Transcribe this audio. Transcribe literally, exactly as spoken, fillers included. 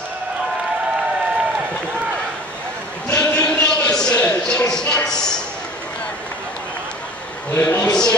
De Lammersen, Charles Max.